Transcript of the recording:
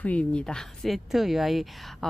품입니다. 세트 이 아이.